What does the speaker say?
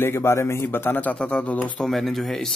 के बारे में ही बताना चाहता था। तो दोस्तों मैंने जो है इस